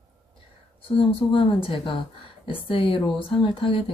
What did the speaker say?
수상 소감은 제가 에세이로 상을 타게 된